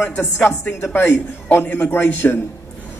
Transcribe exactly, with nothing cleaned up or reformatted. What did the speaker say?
Disgusting debate on immigration.